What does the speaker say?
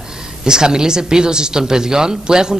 της χαμηλής επίδοσης των παιδιών που έχουν.